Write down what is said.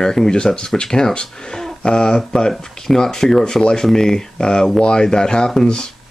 American, we just have to switch accounts. But cannot figure out for the life of me why that happens.